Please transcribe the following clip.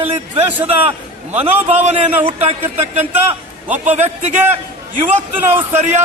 ದ್ವೇಷದ ಮನೋಭಾವನೆಯನ್ನು ಹುಟ್ಟಾಕಿರ್ತಕ್ಕಂಥ ಒಬ್ಬ ವ್ಯಕ್ತಿಗೆ ಇವತ್ತು ನಾವು ಸರಿಯಾದ.